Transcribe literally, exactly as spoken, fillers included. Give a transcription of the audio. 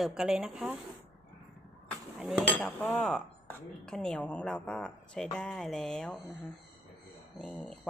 สิร์ฟกันเลยนะคะ อันนี้เราก็ ข้าวเหนียวของเราก็ใช้ได้แล้วนะคะ นี่